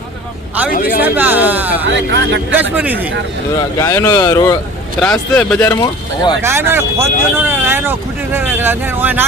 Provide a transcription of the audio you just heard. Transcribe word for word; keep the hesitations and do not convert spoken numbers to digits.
આવી હતી સાહેબ, આ દસ બની. ગાયોનો રો- ત્રાસ છે બજારમાં? ગાયનો ખોદીનો એનો ખૂટી છે. ના.